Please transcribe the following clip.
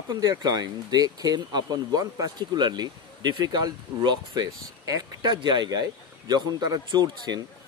Upon their climb, they came upon one particularly difficult rock face. একটা জায়গায় যখন তারা চড়ছেন,